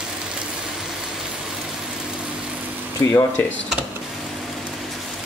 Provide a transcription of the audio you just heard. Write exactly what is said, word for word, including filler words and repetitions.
to your taste.